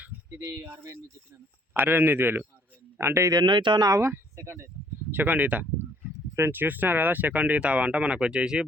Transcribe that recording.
ఇది 68 చెప్పినాను. 68,000. 68. అంటే ఇది ఎన్నో ఈత ఆవు? సెకండ్ అయితే. సెకండ్ ఈత. ఫ్రెండ్స్, చూస్తున్నారు కదా, సెకండ్ ఈత ఆవు అంట మనకు వచ్చేసి.